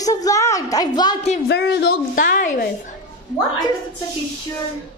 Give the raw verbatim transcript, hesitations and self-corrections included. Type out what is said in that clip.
A vlog. I vlogged in very long time. What? I thought it's a picture.